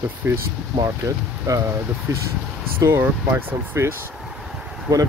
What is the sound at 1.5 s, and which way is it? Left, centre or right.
Speech, right.